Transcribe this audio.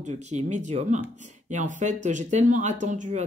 qui est médium. Et en fait, j'ai tellement attendu.